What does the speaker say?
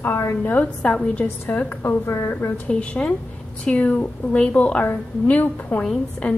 Our notes that we just took over rotation to label our new points and